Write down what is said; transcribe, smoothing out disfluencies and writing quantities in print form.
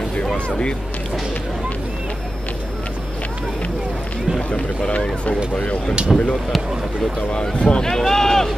Va a salir. Están preparados los forwards para ir a buscar esa pelota. La pelota va al fondo.